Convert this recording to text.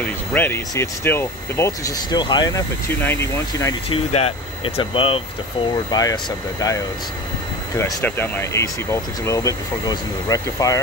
These ready. See, it's still, the voltage is still high enough at 291, 292 that it's above the forward bias of the diodes, because I stepped down my AC voltage a little bit before it goes into the rectifier.